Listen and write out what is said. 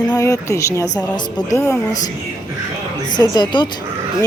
Ціною тижня. Зараз подивимось. Це де тут?